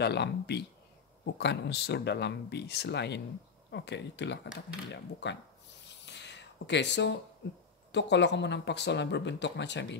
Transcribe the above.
Dalam B. Bukan unsur dalam B selain, okey, itulah kata kuncinya, bukan. Okey, so untuk kalau kamu nampak soalan berbentuk macam ini.